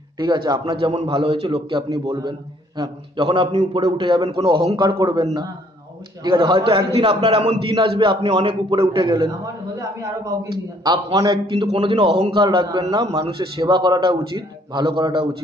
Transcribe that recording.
ঠিক আছে, আপনার যেমন ভালো হয়েছে লোককে আপনি বলবেন। হ্যাঁ, যখন আপনি উপরে উঠে যাবেন কোনো অহংকার করবেন না, ঠিক আছে। হয়তো একদিন আপনার এমন দিন আসবে আপনি অনেক উপরে উঠে গেলেন, অনেক, কিন্তু কোনোদিনও অহংকার রাখবেন না। মানুষের সেবা করাটা উচিত, ভালো করাটা উচিত।